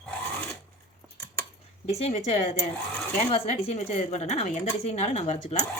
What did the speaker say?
Design வச்சு கேன்வாஸில் design வச்சு இது பண்ணுறோன்னா நம்ம எந்த டிசைன்னாலும் நம்ம வரைச்சிக்கலாம்.